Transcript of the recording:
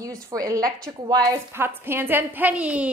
Used for electric wires, pots, pans, and pennies.